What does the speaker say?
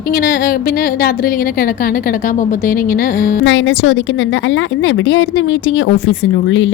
ഇങ്ങനെ പിന്നെ രാത്രിയിൽ ഇങ്ങനെ കിടക്കാൻ പോകുമ്പോഴത്തേനും ഇങ്ങനെ നയന ചോദിക്കുന്നുണ്ട്, അല്ല ഇന്ന് എവിടെയായിരുന്നു മീറ്റിംഗ്? ഓഫീസിനുള്ളിൽ.